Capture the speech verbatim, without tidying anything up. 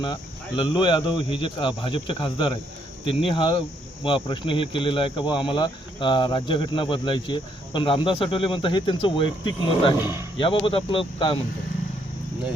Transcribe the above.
लल्लू यादव हे जे का- भाजपचे खासदार आहेत, त्यांनी हा म- प्रश्न हे केलेला आहे का बा आम्हाला अ, राज्यघटना बदलायची आहे. पण रामदास आठवले म्हणतात हे त्यांचं वैयक्तिक मत आहे. याबाबत आपलं काय म्हणतं? नाही.